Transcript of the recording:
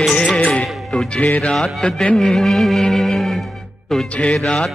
तुझे रात दिन, तुझे रात।